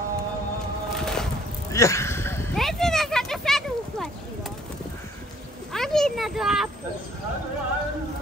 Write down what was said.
Ja. Reci da sam ga sad uhvatio. On bi na dva puta.